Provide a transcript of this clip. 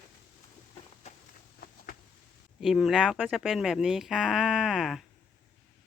อิ่มแล้วก็จะเป็นแบบนี้ค่ะ